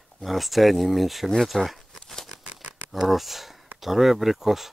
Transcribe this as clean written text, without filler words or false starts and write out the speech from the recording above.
На расстоянии меньше метра рос второй абрикос.